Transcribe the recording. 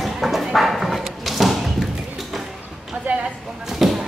O, Jel, ask ko kami.